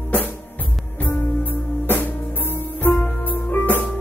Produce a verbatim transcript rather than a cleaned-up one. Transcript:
(no speech)